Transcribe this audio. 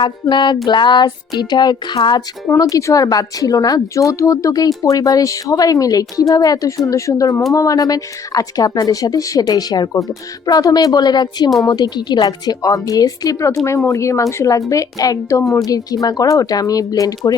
ঢাকনা, গ্লাস, পিঠার খাঁজ কোনো কিছু আর বাদ ছিল না। যৌথ উদ্যোগে এই পরিবারের সবাই মিলে কিভাবে এত সুন্দর সুন্দর মোমো বানাবেন আজকে আপনাদের সাথে সেটাই শেয়ার করব। প্রথমে বলে রাখছি মোমোতে কি কি লাগছে। অবভিয়াসলি প্রথমে মুরগির মাংস লাগবে, একদম মুরগির কিমা করা, ওটা আমি ব্লেন্ড করে।